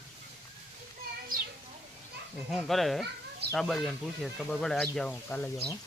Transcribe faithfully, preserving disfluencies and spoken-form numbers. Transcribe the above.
એ શું કરે ટાબરિયાને પૂછીએ, ખબર પડે. આજ જાઉં, કાલે જાઉં.